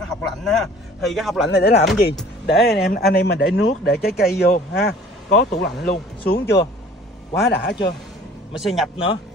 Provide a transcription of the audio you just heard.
Hộc lạnh ha. Thì cái hộc lạnh này để làm cái gì? Để anh em mình để nước, để trái cây vô ha. Có tủ lạnh luôn, sướng chưa? Quá đã chưa? Mà xe nhập nữa.